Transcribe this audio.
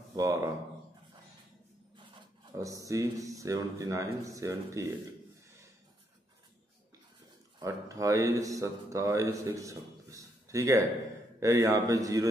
12 80 79 78 28 27 1 26, ठीक है। फिर यहाँ पे 0।